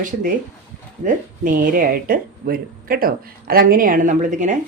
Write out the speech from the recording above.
പക്ഷേ ഇത് നേരെയായിട്ട് വരും കേട്ടോ. അതങ്ങനെയാണ് നമ്മളിതിങ്ങനെ.